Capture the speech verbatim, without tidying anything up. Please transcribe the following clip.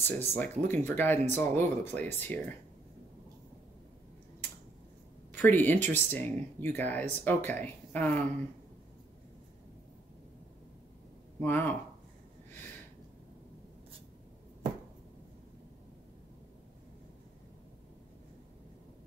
Is like looking for guidance all over the place here. Pretty interesting, you guys. Okay. Um, wow.